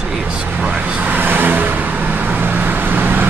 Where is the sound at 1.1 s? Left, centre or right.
Right.